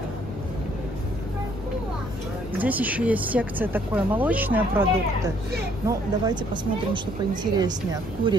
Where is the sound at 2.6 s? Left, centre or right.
Centre.